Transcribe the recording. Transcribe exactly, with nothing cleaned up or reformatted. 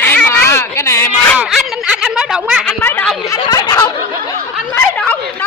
Em mà, cái này mà. Anh anh anh anh mới đụng á, anh mới đụng, anh mới đụng. Anh mới đụng.